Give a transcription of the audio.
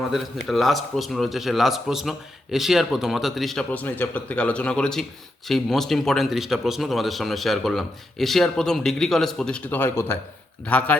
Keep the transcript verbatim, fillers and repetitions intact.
আমাদের যেটা লাস্ট প্রশ্ন রয়েছে, সে লাস্ট প্রশ্ন, এশিয়ার প্রথম, অর্থাৎ তিরিশটা প্রশ্ন এই চ্যাপ্টার থেকে আলোচনা করেছি, সেই মোস্ট ইম্পর্টেন্ট তিরিশটা প্রশ্ন তোমাদের সামনে শেয়ার করলাম। এশিয়ার প্রথম ডিগ্রি কলেজ প্রতিষ্ঠিত হয় কোথায়? ঢাকায়।